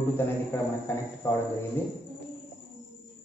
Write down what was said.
Bluetooth అనేది ఇక్కడ మనకు కనెక్ట్ కావడం జరిగింది.